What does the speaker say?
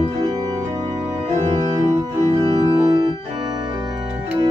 (no speech)